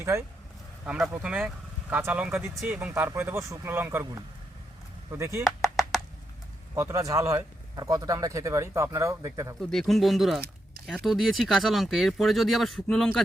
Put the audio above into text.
খাই। আমরা প্রথমে কাঁচা লঙ্কা দিচ্ছি এবং তারপরে দেবো শুকনো লঙ্কার গুঁড়ি। তো দেখি কতটা ঝাল হয় আর কতটা আমরা খেতে পারি, তো আপনারাও দেখতে থাকুন। তো দেখুন বন্ধুরা, এত দিয়েছি কাঁচা লঙ্কা, এরপরে যদি আবার শুকনো লঙ্কা।